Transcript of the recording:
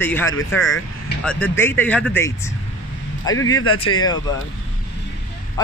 That you had with her, the date that you had the date. I could give that to you, but.